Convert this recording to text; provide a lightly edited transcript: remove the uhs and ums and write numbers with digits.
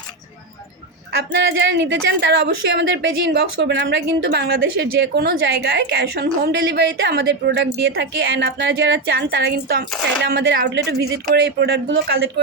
আপনারা যারা নিতে চান, তারা অবশ্যই আমাদের পেজে ইনবক্স করবেন। আমরা কিন্তু বাংলাদেশের যে কোনো জায়গায় cash on home ডেলিভারিতে আমাদের প্রোডাক্ট দিয়ে থাকি। অ্যান্ড আপনারা যারা চান, তারা কিন্তু চাইলে আমাদের আউটলেটে ভিজিট করে এই প্রোডাক্টগুলো কালেক্ট করে।